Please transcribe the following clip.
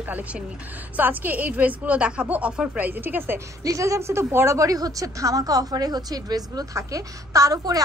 Collection নিয়ে। So আজকে এই ড্রেসগুলো দেখাবো অফার প্রাইসে, ঠিক আছে? লিটল জাম্পসে তো বরাবরই হচ্ছে ধামাকা অফারে হচ্ছে এই ড্রেসগুলো থাকে, তার উপরে।